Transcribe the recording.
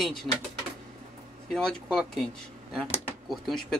Quente, né? Esse negócio de cola quente, né? Cortei uns pedaços.